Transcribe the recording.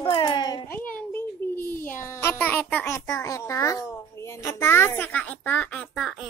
Ayan, baby. Yan. Ito, ito, ito, ito. Opo, ayan, number. Ito, saka ito, ito,